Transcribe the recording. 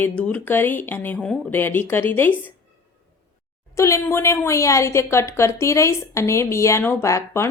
દૂર કરી અને હું રેડી કરી દઈશ. તો લીંબુને હું અહીંયા આ રીતે કટ કરતી રહીશ અને બિયાનો ભાગ પણ.